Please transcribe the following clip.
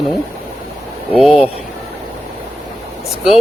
No? Oh. Let's go.